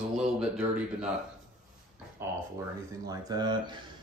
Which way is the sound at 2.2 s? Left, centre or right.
Centre.